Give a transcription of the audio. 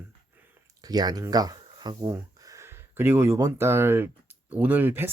그게 아닌가 하고, 그리고 요번 달 오늘.